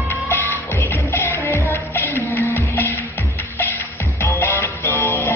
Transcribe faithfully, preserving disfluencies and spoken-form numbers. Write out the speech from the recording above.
We can tear it up tonight. I wanna go.